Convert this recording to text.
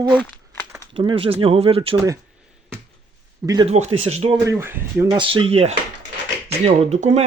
То ми вже з нього виручили біля 2000 доларів. І в нас ще є з нього документи.